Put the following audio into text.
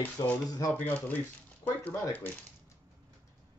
So this is helping out the Leafs quite dramatically.